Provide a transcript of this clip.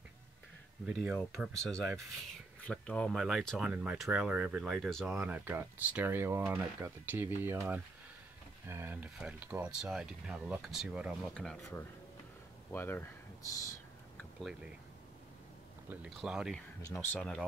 Video purposes, I've flicked all my lights on in my trailer. Every light is on. I've got stereo on. I've got the TV on. And if I go outside, you can have a look and see what I'm looking at for weather. It's completely, completely cloudy. There's no sun at all.